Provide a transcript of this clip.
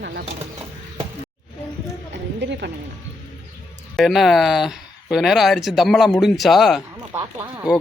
நல்லா போடணும். ரெண்டுமே பண்ண வேணாம். என்ன கொஞ்ச நேரம் ஆயிடுச்சு, தம்மெல்லாம் முடிஞ்சுச்சா? ஆமாம், பார்க்கலாம்.